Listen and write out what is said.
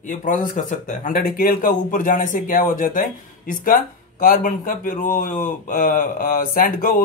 ये प्रोसेस कर सकता है। 100 KL का ऊपर जाने से क्या हो जाता है, इसका कार्बन का फिर वो सैंड का वो।